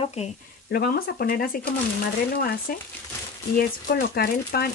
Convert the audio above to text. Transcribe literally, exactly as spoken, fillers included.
Que lo vamos a poner así como mi madre lo hace, y es colocar el pan.